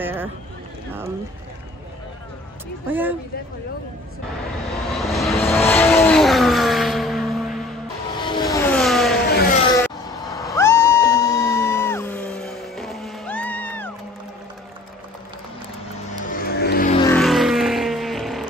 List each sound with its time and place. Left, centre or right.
0.0 s a sound: centre
2.9 s speech: centre
4.9 s vehicle: centre
8.2 s vehicle: centre
8.5 s vehicle: centre
9.3 s a sound: left
9.8 s cat: centre
16.3 s vehicle: left
17.0 s vehicle: centre